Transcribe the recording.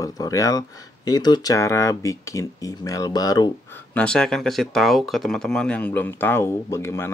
Tutorial, yaitu cara bikin email baru. Nah, saya akan kasih tahu ke teman-teman yang belum tahu bagaimana.